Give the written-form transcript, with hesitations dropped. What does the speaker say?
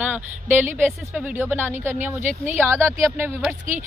Daily basis पे video बनानी करनी है। मुझे इतनी याद आती है अपने व्यूवर्स की।